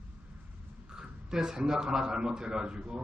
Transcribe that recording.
그때 생각 하나 잘못해가지고.